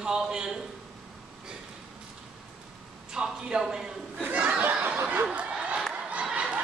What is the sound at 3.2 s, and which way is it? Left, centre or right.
Speech, centre.